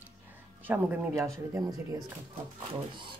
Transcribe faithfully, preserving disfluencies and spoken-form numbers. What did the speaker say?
Diciamo che mi piace, vediamo se riesco a fare così.